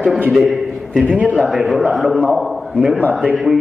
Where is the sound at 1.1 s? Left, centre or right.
Right.